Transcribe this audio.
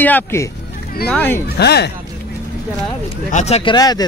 आपकी नहीं है? अच्छा, किराया दे।